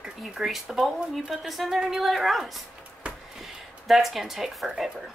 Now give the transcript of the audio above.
You grease the bowl and you put this in there and you let it rise. That's going to take forever.